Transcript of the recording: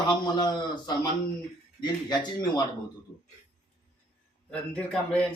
हा मला सन्मान देईल ह्याचीच मी वाट बघत होतो. रणधीर कांबळे.